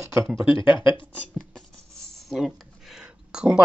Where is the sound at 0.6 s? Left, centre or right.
Left.